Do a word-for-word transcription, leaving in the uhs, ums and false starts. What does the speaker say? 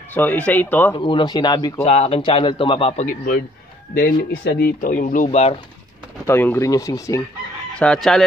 So isa ito, yung unang sinabi ko sa aking channel to, Mapapagit Bird. Then yung isa dito, yung blue bar. Ito, yung green yung singsing. Sa channel.